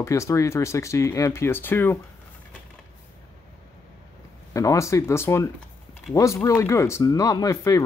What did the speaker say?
PS3, 360, and PS2. And honestly, this one was really good. It's not my favorite.